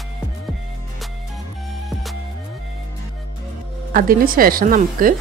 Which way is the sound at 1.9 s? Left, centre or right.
Centre.